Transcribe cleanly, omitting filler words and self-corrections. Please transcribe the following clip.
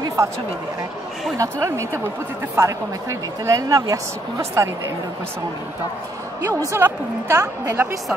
Vi faccio vedere. Poi naturalmente voi potete fare come credete. L'Elena vi assicuro sta ridendo in questo momento. Io uso la punta della pistola.